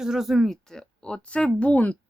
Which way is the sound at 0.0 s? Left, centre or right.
Centre.